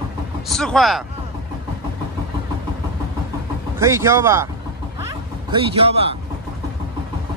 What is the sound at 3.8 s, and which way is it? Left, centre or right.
Speech, centre.